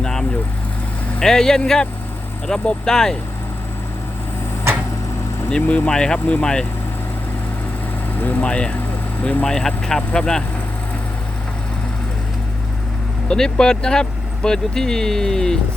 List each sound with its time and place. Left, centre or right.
0.0 s vehicle: centre
1.2 s speech: centre
5.5 s speech: centre
8.2 s speech: left
8.4 s speech: centre
9.5 s speech: centre
13.2 s speech: centre